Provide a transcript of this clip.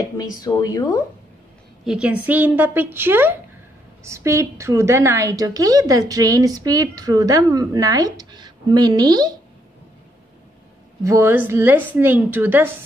Let me show you. You can see in the picture, speed through the night. Okay, the train speed through the night. Minnie was listening to the